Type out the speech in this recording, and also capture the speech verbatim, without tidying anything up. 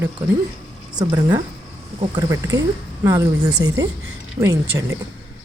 కడుక్కొని శుభ్రంగా కుక్కర్ పెట్టుకు నాలుగు విజిల్స్ అయితే వేయించండి.